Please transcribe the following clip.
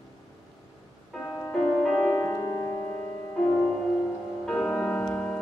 (no speech)